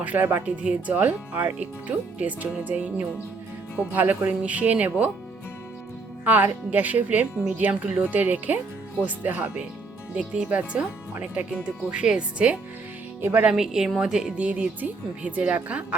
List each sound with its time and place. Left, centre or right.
0.0 s speech: right
3.9 s speech: right
6.2 s speech: right
10.5 s speech: right
13.2 s speech: right
13.5 s a woman's voice: centre
14.3 s speech: right